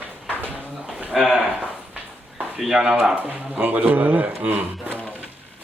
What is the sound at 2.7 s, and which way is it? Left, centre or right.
Speech, centre.